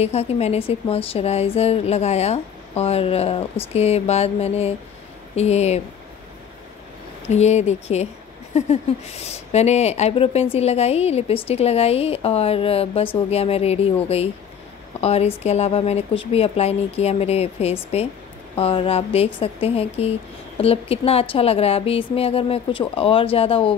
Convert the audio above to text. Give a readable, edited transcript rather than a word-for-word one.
देखा कि मैंने सिर्फ मॉइस्चराइज़र लगाया और उसके बाद मैंने ये देखिए मैंने आईब्रो पेंसिल लगाई, लिपस्टिक लगाई और बस हो गया, मैं रेडी हो गई। और इसके अलावा मैंने कुछ भी अप्लाई नहीं किया मेरे फेस पे। और आप देख सकते हैं कि मतलब कितना अच्छा लग रहा है। अभी इसमें अगर मैं कुछ और ज़्यादा।